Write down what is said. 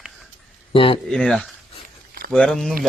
ഞാൻ. ഇനിതാ വേറെ ഒന്നുമില്ല.